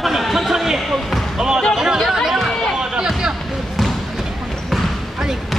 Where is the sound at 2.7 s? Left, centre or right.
Centre.